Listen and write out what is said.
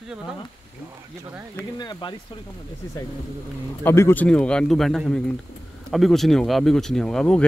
तुझे बताऊं, ये बताया, लेकिन बारिश थोड़ी कम हो जाए इसी साइड। अभी कुछ नहीं होगा, तू बैठना एक मिनट, अभी कुछ नहीं होगा, अभी कुछ नहीं होगा। वो।